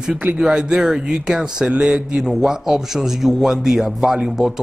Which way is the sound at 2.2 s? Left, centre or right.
Centre.